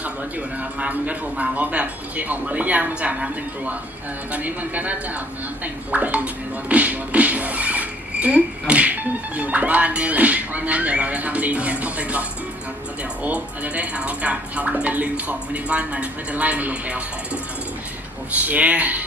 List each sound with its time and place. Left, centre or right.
0.0 s speech: right
4.3 s speech: right
13.2 s speech: right
18.3 s speech: right